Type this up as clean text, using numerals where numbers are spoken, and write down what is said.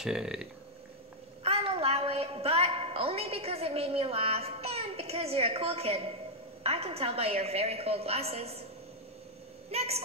Okay. I'll allow it, but only because it made me laugh and because you're a cool kid. I can tell by your very cool glasses. Next.